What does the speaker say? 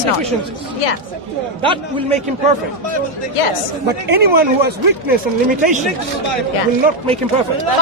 Deficiencies. Yeah. That will make him perfect. Yes. But anyone who has weakness and limitations will not make him perfect.